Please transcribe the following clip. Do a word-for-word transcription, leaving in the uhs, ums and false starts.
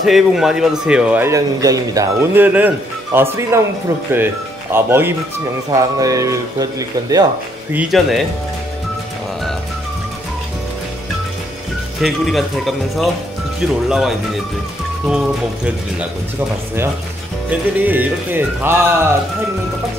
새해 복 많이 받으세요. 알량농장입니다. 오늘은 어, 수리남 frog들 어, 먹이 붙임 영상을 보여드릴 건데요. 그 이전에 어, 개구리가 돼가면서 빗줄 올라와 있는 애들 또 한번 보여드리려고 찍어봤어요. 애들이 이렇게 다 타이밍 똑같이.